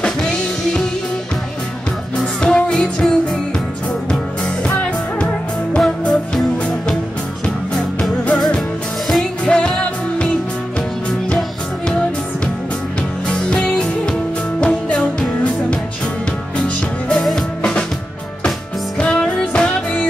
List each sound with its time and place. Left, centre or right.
0.0 s music: centre
2.1 s music: centre
8.5 s music: centre
9.4 s music: centre
11.3 s music: centre
13.3 s music: centre
18.9 s music: centre